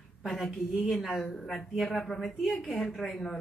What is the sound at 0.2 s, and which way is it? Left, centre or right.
Speech, centre.